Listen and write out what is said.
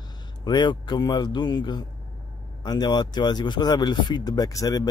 Rückmeldung, andiamo ad attivare questa cosa per il feedback, sarebbe.